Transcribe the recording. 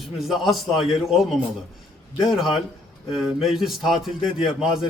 Meclisimizde asla yeri olmamalı. Derhal meclis tatilde diye mazeret.